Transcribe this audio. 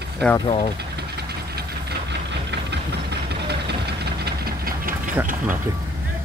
Out of. Can't come up here.